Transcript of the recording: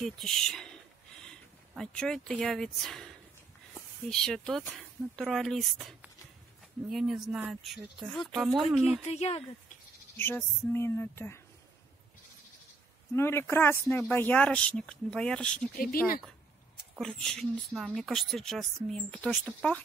Кетище. А что это я ведь еще тот натуралист. Я не знаю, что это. Вот по-моему, какие-то ягодки. Жасмин это. Ну или красный боярышник. Боярышник не так. Короче, не знаю. Мне кажется, это жасмин. Потому что пахнет.